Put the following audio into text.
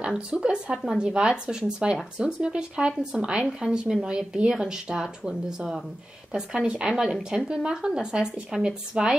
Am Zug ist, hat man die Wahl zwischen zwei Aktionsmöglichkeiten. Zum einen kann ich mir neue Bärenstatuen besorgen. Das kann ich einmal im Tempel machen, das heißt, ich kann mir zwei